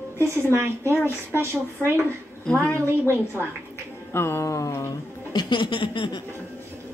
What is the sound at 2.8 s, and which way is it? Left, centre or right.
Speech, right.